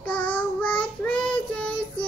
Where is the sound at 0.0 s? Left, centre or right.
Centre.